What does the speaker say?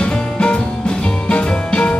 (no speech)